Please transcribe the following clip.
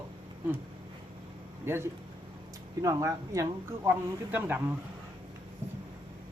เดี๋ยวสิ พี่น้องว่าอิหยังคือออมคือดำดำ